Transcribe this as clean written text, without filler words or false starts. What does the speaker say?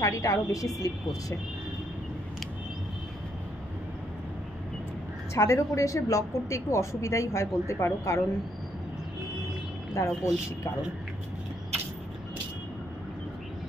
শাড়িটা আরও বেশি স্লিপ করছে। ছাদের ওপরে এসে ব্লগ করতে একটু অসুবিধাই হয় বলতে পারো, কারণ দাঁড়াও বলছি কারণ।